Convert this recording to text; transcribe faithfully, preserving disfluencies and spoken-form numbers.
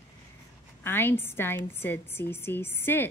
Einstein, said Cece, sit.